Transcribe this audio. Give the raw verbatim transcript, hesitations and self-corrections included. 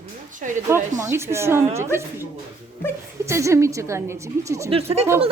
Şöyle dur Korkma, hiçbir şey olmayacak. Hiçbir şey. Hiç acımayacak anneciğim, hiç acımayacak. Dur sakın.